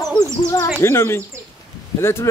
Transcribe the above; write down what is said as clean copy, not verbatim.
Inomi. Ele.